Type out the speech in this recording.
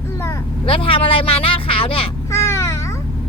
แล้วทำอะไรมาหน้าขาวเนี่ย ค่ะ